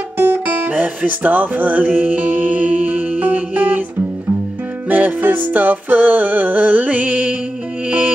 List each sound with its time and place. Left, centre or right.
0.2 s guitar: right
0.7 s music: right
4.8 s music: right